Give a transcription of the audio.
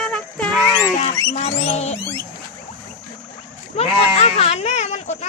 ารักจัง จับมาเลย มันอดอาหารแม่มันอด